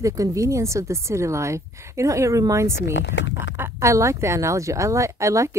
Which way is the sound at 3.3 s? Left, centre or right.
Right.